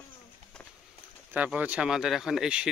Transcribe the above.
তারপর হচ্ছে আমাদের এখন এই।